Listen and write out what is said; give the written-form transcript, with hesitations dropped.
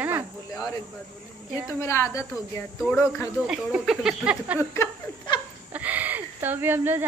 बात बोले और एक बात बोले, ये तो मेरा आदत हो गया, तोड़ो खरीदो तोड़ो खरीदो तोड़ो खरीदो। तो अभी हम लोग।